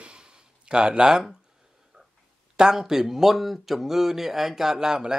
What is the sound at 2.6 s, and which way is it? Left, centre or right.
Speech, centre.